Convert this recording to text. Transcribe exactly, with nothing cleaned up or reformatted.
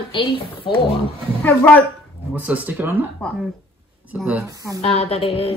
eighty-four. Her rope. What's the sticker on that? What? Mm. Is it the... Uh, that is.